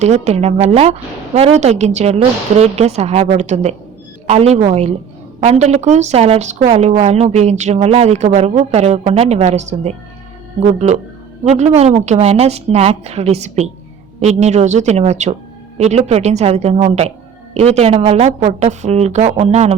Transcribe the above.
తినడం వల్ల బరువు తగ్గించడంలో గ్రేట్గా సహాయపడుతుంది. ఆలివ్ ఆయిల్ వంటలకు, సాలడ్స్కు ఆలివ్ ఆయిల్ను ఉపయోగించడం వల్ల అధిక బరువు పెరగకుండా నివారిస్తుంది. గుడ్లు మరో ముఖ్యమైన స్నాక్ రెసిపీ. వీటిని రోజు తినవచ్చు. వీటిలో ప్రోటీన్స్ అధికంగా ఉంటాయి. ఇవి తినడం వల్ల పొట్ట ఫుల్గా ఉన్న